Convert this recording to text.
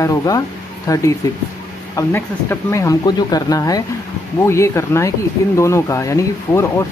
होगा 36। अब next step में हमको जो करना है वो ये करना है कि इन दोनों का यानी कि 4 और